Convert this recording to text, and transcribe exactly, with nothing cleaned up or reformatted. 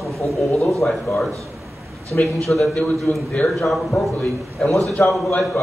For all those lifeguards to making sure that they were doing their job appropriately. And what's the job of a lifeguard?